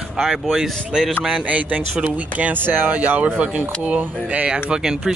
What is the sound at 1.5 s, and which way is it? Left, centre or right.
Speech, right.